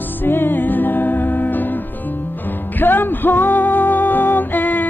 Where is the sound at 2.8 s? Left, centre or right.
Left.